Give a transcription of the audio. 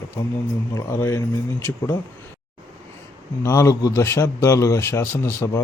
1968 నుంచి కూడా 4 దశాబ్దాలుగా శాసనసభ.